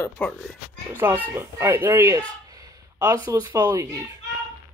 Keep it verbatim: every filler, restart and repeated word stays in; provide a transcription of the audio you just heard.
Partner. Where's Asuma? Alright, there he is. Asuma's following me.